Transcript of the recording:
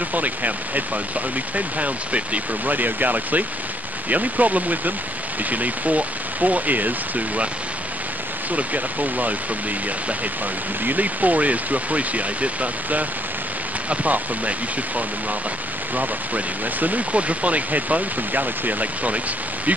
Quadraphonic headphones for only £10.50 from Radio Galaxy. The only problem with them is you need four ears to sort of get a full load from the headphones. You need four ears to appreciate it, but apart from that, you should find them rather thrilling. That's the new quadraphonic headphones from Galaxy Electronics. You